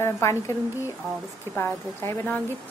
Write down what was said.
गर्म पानी करूँगी और उसके बाद चाय बनाऊँगी।